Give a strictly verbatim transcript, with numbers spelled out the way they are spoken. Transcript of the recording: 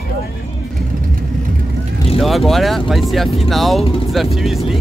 Então agora vai ser a final do desafio Slick.